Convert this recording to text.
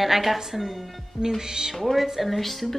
And I got some new shorts and they're super,